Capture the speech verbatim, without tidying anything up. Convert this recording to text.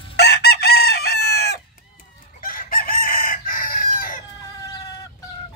(no speech)